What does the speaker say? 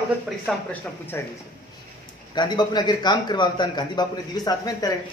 વખત પરીક્ષામાં પ્રશ્ન પૂછાયેલો છે. ગાંધી બાપુના ઘેર કામ કરવા આવતા અને ગાંધી બાપુને દિવસ હાથમાં ત્યારે.